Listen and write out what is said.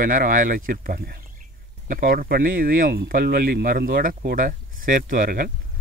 கொஞ்ச நேரம் வாயில் வச்சுருப்பாங்க. இல்லை பவுடர் பண்ணி இதையும் பல்வலி மருந்தோடு கூட சேர்த்துவார்கள்.